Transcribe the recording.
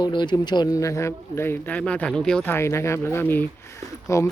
โดยชุมชนนะครับ ได้มาตรฐานท่องเที่ยวไทยนะครับ แล้วก็มี โฮม